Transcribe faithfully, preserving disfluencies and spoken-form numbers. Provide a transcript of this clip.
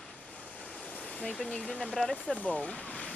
Jsme jí to nikdy nebrali sebou.